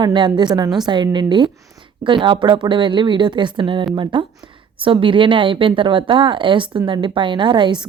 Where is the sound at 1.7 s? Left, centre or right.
Right.